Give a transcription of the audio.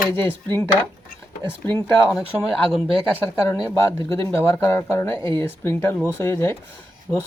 এই যে স্প্রিংটা অনেক সময় আগুন ব্যাক আসার কারণে বা দীর্ঘদিন ব্যবহার করার কারণে এই স্প্রিংটা লুজ হয়ে যায়। লুজ।